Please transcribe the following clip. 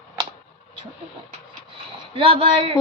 Rubber.